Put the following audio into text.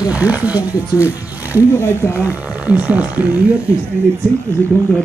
Purzelbaum dazu. Überall da ist das trainiert bis eine Zehntelsekunde.